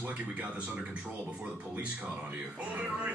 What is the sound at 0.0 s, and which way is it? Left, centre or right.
Speech, right.